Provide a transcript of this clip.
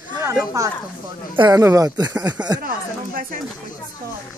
Noi l'hanno fatto un po' di. Hanno fatto. Però se non vai sempre poi ti scordi.